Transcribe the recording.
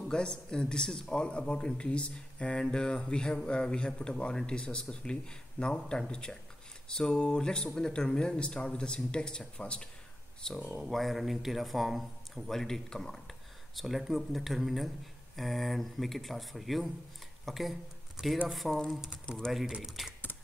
Guys, this is all about entries, and we have put up all entries successfully. Now time to check. So let's open the terminal and start with the syntax check first. So why running Terraform validate command. So let me open the terminal and make it large for you. Okay, Terraform validate.